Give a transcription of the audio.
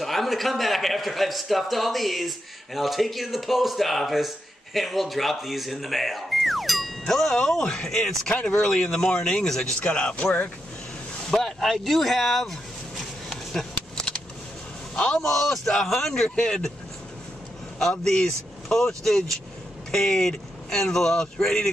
So I'm going to come back after I've stuffed all these, and I'll take you to the post office, and we'll drop these in the mail. Hello, it's kind of early in the morning as I just got off work, but I do have almost 100 of these postage paid envelopes ready to